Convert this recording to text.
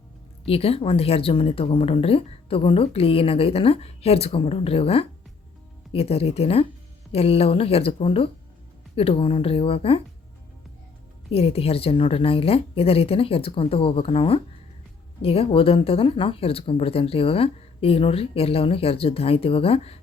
ಈಗ ಒಂದು ಹೆರ್ಜು ಮನೆ ತೊಗೊಂಬಿಡೋಣ್ರಿ. ತೊಗೊಂಡು ಕ್ಲೀನಾಗಿ ಇದನ್ನು ಹೆರ್ಜ್ಕೊಂಬಿಡೋಣ್ರಿ. ಇವಾಗ ಇದೇ ರೀತಿನ ಎಲ್ಲವನ್ನು ಹೆರ್ಜ್ಕೊಂಡು ಇಟ್ಕೊಳೋಣ್ರಿ. ಇವಾಗ ಈ ರೀತಿ ಹೆರ್ಜನ್ ನೋಡ್ರಿ ನಾ ಇಲ್ಲೇ ಇದೇ ರೀತಿನ ಹೆರ್ಜ್ಕೊತ ಹೋಗ್ಬೇಕು ನಾವು. ಈಗ ಓದಂಥದನ್ನು ನಾವು ಹೆರ್ಜ್ಕೊಂಡ್ಬಿಡ್ತೇನೆ ರೀ ಇವಾಗ. ಈಗ ನೋಡಿರಿ, ಎಲ್ಲವನ್ನು ಹೆರ್ಜದ್ದು ಆಯ್ತು ಇವಾಗ.